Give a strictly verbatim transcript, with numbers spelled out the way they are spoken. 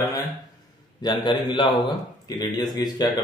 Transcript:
में जानकारी मिला होगा कि रेडियस गेज क्या करता।